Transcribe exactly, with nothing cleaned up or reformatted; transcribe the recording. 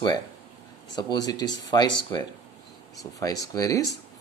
Square. Suppose it is five square. So five square is.